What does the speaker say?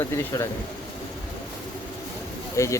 3500 টাকা। এই যে।